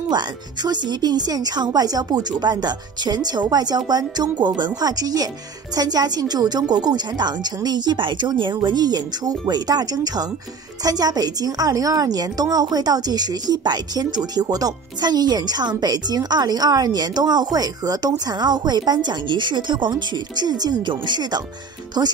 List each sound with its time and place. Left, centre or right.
0.1 s a woman's voice: right